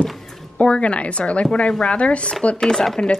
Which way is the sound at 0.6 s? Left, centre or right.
Left.